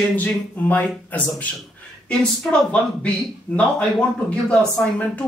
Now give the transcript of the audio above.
Changing my assumption. Instead of 1B, now I want to give the assignment to